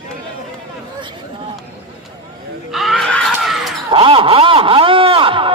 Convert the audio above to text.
ఆహాహా!